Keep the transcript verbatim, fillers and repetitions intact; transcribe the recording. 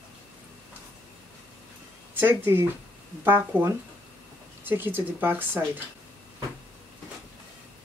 Take the back one, take it to the back side.